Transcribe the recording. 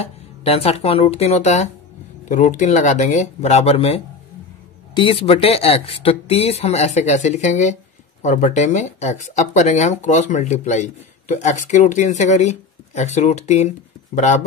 Ten 60 का मान √3 होता है, तो √3 लगा देंगे, बराबर में 30 बटे एक्स, तो 30 हम ऐसे कैसे लिखेंगे और बटे में एक्स। अब करेंगे हम क्रॉस मल्टीप्लाई, तो एक्स के √3 से करी, एक्स √3 बराबर।